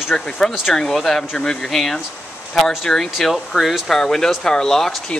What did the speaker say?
Directly from the steering wheel without having to remove your hands. Power steering, tilt, cruise, power windows, power locks, key.